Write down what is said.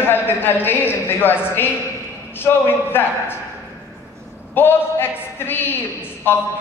Held in LA in the USA, showing that both extremes of